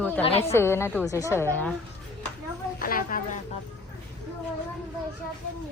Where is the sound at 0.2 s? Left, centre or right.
Centre.